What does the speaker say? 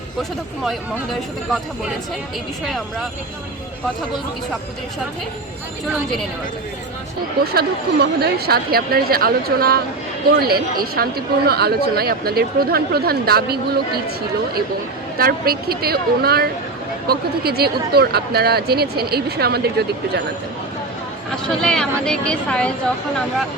কোষাধ্যক্ষ মহোদয়ের সাথে কথা বলেছেন। এই বিষয়ে আমরা কথা বলবো কিছু আপুদের সাথে, চলুন জেনে নেওয়া যাক। কোষাধ্যক্ষ মহোদয়ের সাথে আপনারা যে আলোচনা করলেন, এই শান্তিপূর্ণ আলোচনায় আপনাদের প্রধান প্রধান দাবিগুলো কি ছিল এবং তার প্রেক্ষিতে ওনার পক্ষ থেকে যে উত্তর আপনারা জেনেছেন, এই বিষয়ে আমাদের যদি একটু জানাতেন। আসলে আমাদেরকে স্যার যখন আমরা